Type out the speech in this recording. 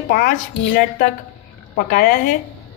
5 minute तक पकाया है।